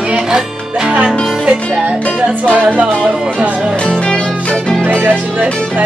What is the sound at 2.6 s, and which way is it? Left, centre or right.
Music, right.